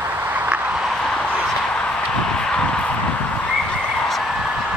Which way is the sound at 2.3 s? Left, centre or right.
Centre.